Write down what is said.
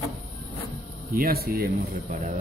Y así hemos reparado.